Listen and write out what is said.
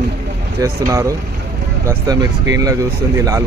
చేస్తున్నారు. ప్రస్తుతం మీరు స్క్రీన్లో చూస్తుంది లాల్.